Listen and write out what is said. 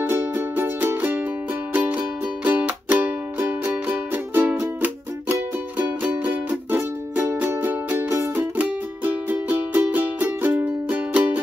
(no speech)